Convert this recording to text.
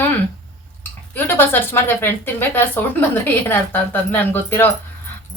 ಯೂಟ್ಯೂಬಲ್ಲಿ ಸರ್ಚ್ ಮಾಡಿದೆ friends, ತಿನ್ಬೇಕಾದ್ರೆ sound ಬಂದರೆ ಏನು ಅರ್ಥ ಅಂತಂದು. ನನ್ಗೆ ಗೊತ್ತಿರೋ.